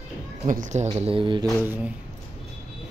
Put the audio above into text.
मिलते हैं अगले वीडियोज़ में।